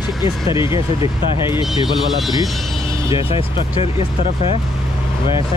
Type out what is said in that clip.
इस तरीके से दिखता है ये केबल वाला ब्रिज। जैसा स्ट्रक्चर इस तरफ है वैसा।